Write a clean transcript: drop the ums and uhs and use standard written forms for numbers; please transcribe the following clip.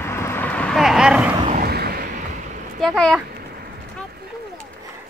PR. Ya, Kak ya?